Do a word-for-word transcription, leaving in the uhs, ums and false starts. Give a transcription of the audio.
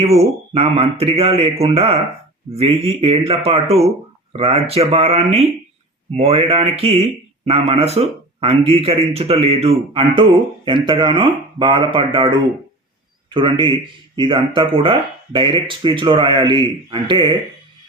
నీవు నా మంత్రిగా లేకుండా వెయ్యి ఏండ్ల పాటు రాజ్యభారాన్ని మోయడానికి నా మనసు అంగీకరించుటలేదు అంటూ ఎంతగానో బాధపడ్డాడు. చూడండి, ఇదంతా కూడా డైరెక్ట్ స్పీచ్లో రాయాలి. అంటే.